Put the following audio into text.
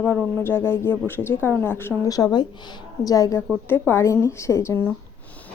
আবার অন্য জায়গায় গিয়ে বসেছি, কারণ একসঙ্গে সবাই জায়গা করতে পারিনি সেই জন্য।